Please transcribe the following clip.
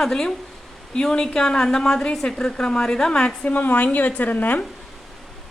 அதுலேயும் யூனிக்கான அந்த மாதிரி செட் இருக்கிற மாதிரி தான் மேக்ஸிமம் வாங்கி வச்சுருந்தேன்.